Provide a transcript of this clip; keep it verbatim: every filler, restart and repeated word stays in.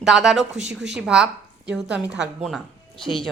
দাদারও খুশি খুশি ভাব, যেহেতু আমি থাকবো না সেই জন্য।